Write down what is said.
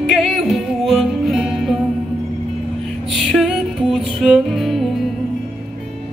给我温暖，却不准我。